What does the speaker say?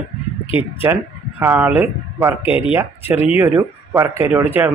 Kitchen, hall, work area, ചെറിയൊരു work ഏരിയയോട് ചേർന്ന്.